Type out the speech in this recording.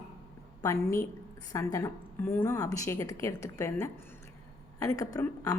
பன்னீர், சந்தனம் மூணும் அபிஷேகத்துக்கு எடுத்துகிட்டு போயிருந்தேன். அதுக்கப்புறம்.